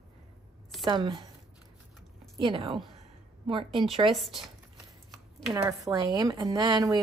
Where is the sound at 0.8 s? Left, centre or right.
Centre.